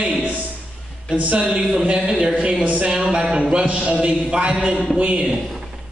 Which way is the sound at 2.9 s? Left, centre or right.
Centre.